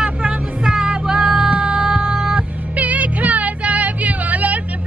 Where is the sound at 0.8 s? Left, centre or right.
Right.